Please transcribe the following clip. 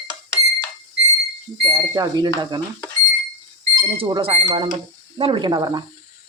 Carrot അവിയലുണ്ടാക്കണം. പിന്നെ ചൂടുള്ള സാധനം വേണം. എന്നാലും വിളിക്കണ്ട പറഞ്ഞ.